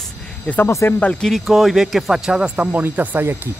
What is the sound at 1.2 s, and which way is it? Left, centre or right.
Speech, centre.